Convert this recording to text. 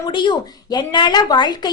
முடியும். என்னால வாழ்க்கை.